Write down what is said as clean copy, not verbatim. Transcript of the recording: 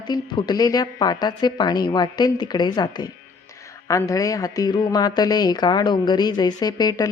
फुटलेल्या पाटाचे पाणी वाटेल तिकडे जाते. आंधळे हतीरू मातले, एका डोंगरी जैसे पेटले.